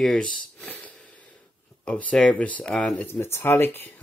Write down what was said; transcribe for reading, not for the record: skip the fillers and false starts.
Years of service, and it's metallic.